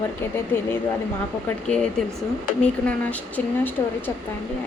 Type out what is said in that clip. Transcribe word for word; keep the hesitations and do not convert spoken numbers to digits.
ఎవరికైతే తెలియదు, అది మాకొకటికే తెలుసు. మీకు నా చిన్న స్టోరీ చెప్తా అండి.